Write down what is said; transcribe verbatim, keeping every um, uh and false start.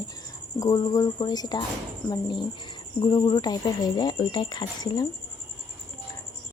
গোল গোল করে সেটা মানে গুঁড়ো গুঁড়ো টাইপের হয়ে যায়, ওইটাই খাচ্ছিলাম।